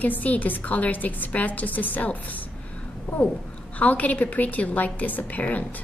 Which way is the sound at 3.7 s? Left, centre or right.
Left.